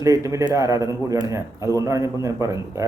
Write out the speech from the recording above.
ഏറ്റവും വലിയൊരു ആരാധകൻ കൂടിയാണ് ഞാൻ. അതുകൊണ്ടാണ് ഞാൻ ഇപ്പം ഇങ്ങനെ പറയുന്നത്.